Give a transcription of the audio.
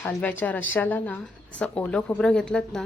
हलव्याच्या रश्श्याला ना असं ओलं खोबरं घेतलं ना.